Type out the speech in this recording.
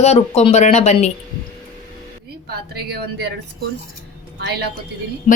ರುಬ್ಕೊಂಬರೋಣ ಬನ್ನಿ. ಪಾತ್ರೆಗೆ 1-2 spoon oil ಹಾಕೋತಿದ್ದೀನಿ.